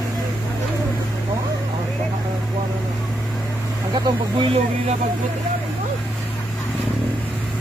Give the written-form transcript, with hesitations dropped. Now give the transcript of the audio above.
Ang katong pagbuylog nila pag.